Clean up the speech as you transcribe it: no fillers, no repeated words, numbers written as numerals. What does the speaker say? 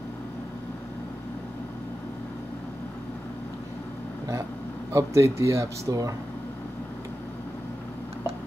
Now update the App Store.